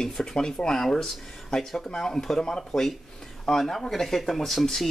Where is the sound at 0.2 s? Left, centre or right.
Centre.